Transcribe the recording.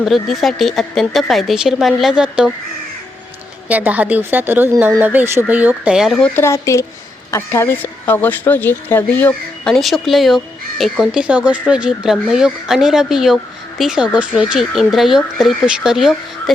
समृद्धीसाठी अत्यंत फायदेशीर मानला जातो. या 10 दिवसात रोज नवनवे शुभयोग तयार होत राहतील. 28 ऑगस्ट रोजी रवियोग आणि शुक्लयोग, 29 ऑगस्ट रोजी ब्रह्मयोग आणि रवियोग, 30 ऑगस्ट रोजी इंद्रयोग, त्रिपुष्कर योग.